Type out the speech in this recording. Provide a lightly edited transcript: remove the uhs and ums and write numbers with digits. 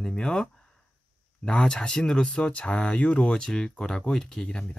않으며 나 자신으로서 자유로워질 거라고 이렇게 얘기를 합니다.